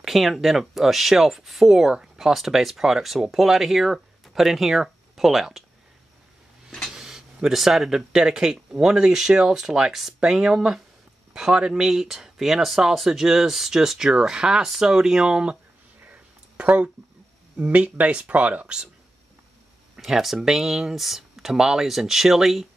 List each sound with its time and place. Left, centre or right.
0.0 s speech: centre
6.9 s a sound: centre
7.4 s speech: centre
16.0 s a sound: right
17.6 s speech: right
20.0 s speech: centre